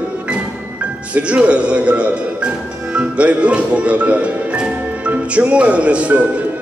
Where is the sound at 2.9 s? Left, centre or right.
Centre.